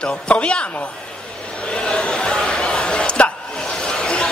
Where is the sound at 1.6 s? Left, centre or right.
Centre.